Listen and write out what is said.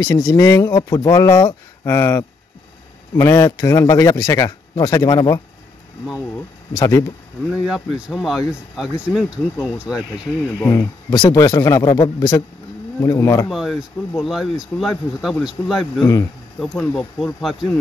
Bisini jiming o football mane thwngnan bagwi yapri seka norok saidi mano bo? Mao. Sadi. Mane yapri sama age siming thwng tongo chwrai phaising bo. Bwswk boyos rwngkhana pura bo bwswk muni umor? School bo life, school life tabul school life no. Tophon bo 4 5 ching.